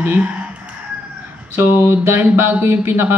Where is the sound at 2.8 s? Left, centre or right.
Right.